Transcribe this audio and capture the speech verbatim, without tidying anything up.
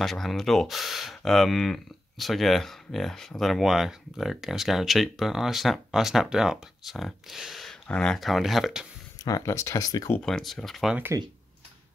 Smash my hand on the door. Um, so yeah, yeah, I don't know why it's going cheap, but I snapped, I snapped it up, so I now currently have it. Right, let's test the call points, see if I can find the key.